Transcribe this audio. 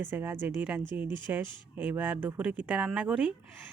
গেছে গা, যেডি রাঁধছি এডি শেষ। এইবার দুপুরে কিতা রান্না করি।